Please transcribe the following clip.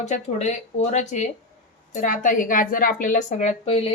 थोडे ओरच आहे. तर आता हे गाजर आपल्याला सगळ्यात पहिले.